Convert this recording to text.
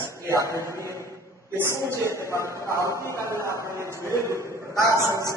એ આપણે જોઈએ કે શું છે. એમાં આવતીકાલના આપણે જોયેલું કે પ્રકાશ.